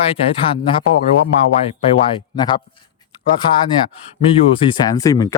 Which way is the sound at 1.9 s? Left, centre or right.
Centre.